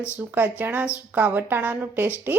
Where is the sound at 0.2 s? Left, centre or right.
Right.